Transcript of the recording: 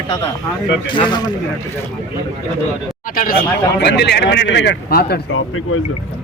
ಒಂದಿಲ್ಲ 2 minute. Topic wise.